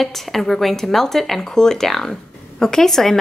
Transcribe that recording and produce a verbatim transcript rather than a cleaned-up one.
And we're going to melt it and cool it down. Okay, so I